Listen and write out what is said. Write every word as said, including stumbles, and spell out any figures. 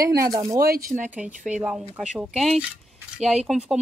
Né, da noite, né, que a gente fez lá um cachorro quente. E aí, como ficou